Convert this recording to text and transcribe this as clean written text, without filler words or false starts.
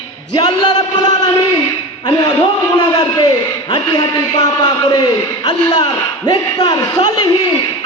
যে আল্লাহ রাব্বুল আলামিন আমি অধম গুনাহগারকে হাঁটি হাঁটি পা পা করে আল্লাহর নেককার সালেহীন।